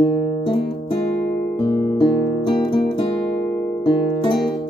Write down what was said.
(no speech)